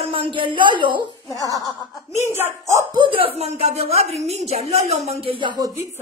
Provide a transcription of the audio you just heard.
Mange ľoľol. Mindžar o pudros mange avel avri, mindžar, ľoľol mange jahodica.